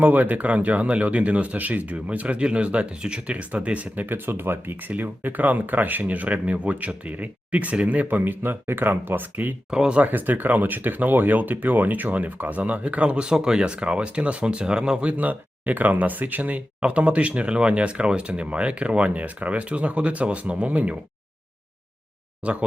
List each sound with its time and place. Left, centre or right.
0.0 s speech: right
9.6 s speech: centre
10.0 s speech: right; by 15.1 s centre
15.2 s speech: right
22.4 s speech: right